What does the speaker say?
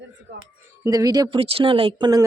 இந்த video பிடிச்சுன்னா like பண்ணுங்கள்.